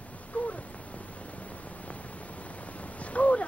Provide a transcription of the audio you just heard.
Scooter! Scooter!